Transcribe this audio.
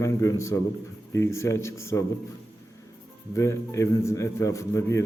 Görüntüsü alıp, bilgisayar çıktısı alıp ve evinizin etrafında bir yere